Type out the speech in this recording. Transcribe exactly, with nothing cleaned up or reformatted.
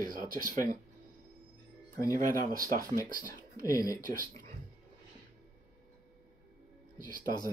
I just think when you've had other stuff mixed in, it just it just doesn't.